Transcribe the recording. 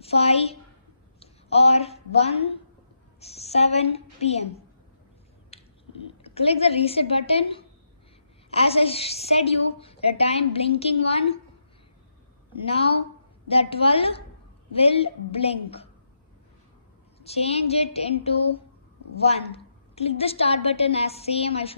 5 or 1 7 PM. Click the reset button. As I said you, the time blinking 1. Now the 12 will blink. Change it into 1. Click the start button as same I showed.